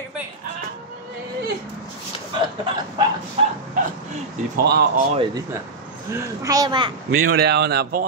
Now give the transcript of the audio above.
你破拗拗的你呐。还有吗？没有了，那破。